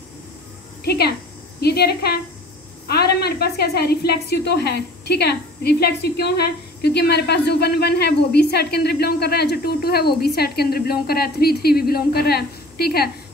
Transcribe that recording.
ठीक है, ये दे रखा है। आर हमारे पास कैसा है, रिफ्लेक्सिव तो है, ठीक है। रिफ्लेक्सिव क्यों है, क्योंकि हमारे पास जो 1 1 है वो भी सेट के अंदर बिलोंग कर रहा है, जो 2 2 है वो भी सेट के अंदर बिलोंग कर रहा है, 3 3 भी बिलोंग कर रहा है, ठीक है।